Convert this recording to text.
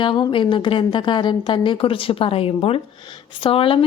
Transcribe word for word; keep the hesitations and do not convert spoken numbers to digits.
എന്ന ഗ്രന്ഥകാരൻ തന്നെക്കുറിച്ച് പറയുമ്പോൾ സോളമൻ.